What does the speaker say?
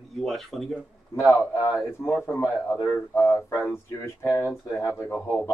You watch Funny Girl? No, it's more from my other friends' Jewish parents. They have like a whole